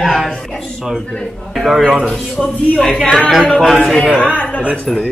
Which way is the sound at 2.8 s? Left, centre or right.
Centre.